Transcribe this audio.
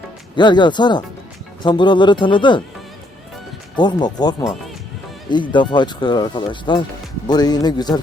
Gel gel Sara. Sen buraları tanıdın. Korkma korkma. İlk defa çıkıyor arkadaşlar. Burayı ne güzel.